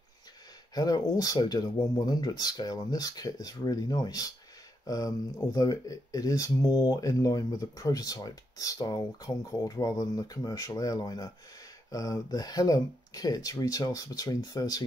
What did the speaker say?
Heller also did a 1/100 scale, and this kit is really nice. Although it is more in line with the prototype style Concorde rather than the commercial airliner. The Heller kit retails for between 13